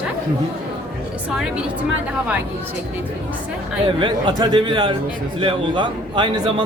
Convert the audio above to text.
Sonra Bir İhtimal Daha Var gelecek Netflix'e. Aynen. Evet, Ata Demirer'le olan aynı zamanda.